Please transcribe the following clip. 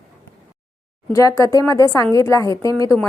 ज्या कथेमध्ये सांगितलं आहे ते मी तुम्हाला.